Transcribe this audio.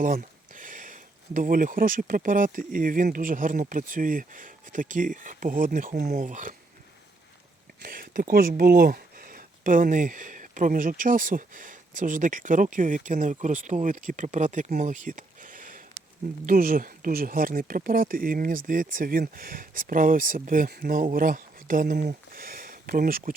Доволі хороший препарат, і він дуже гарно працює в таких погодних умовах. Також було певний проміжок часу, це вже декілька років, як я не використовую такі препарати, як малахіт. Дуже-дуже гарний препарат, і мені здається, він справився би на ура в даному проміжку.